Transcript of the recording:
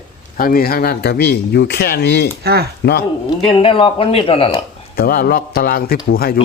ทางนี้ทางนั้นก็มีอยู่แค่นี้ ค่ะ เนาะ เด่นได้ล็อกมันมีตอนนั้นหรอ แต่ว่าล็อกตารางที่ปู่ให้อยู่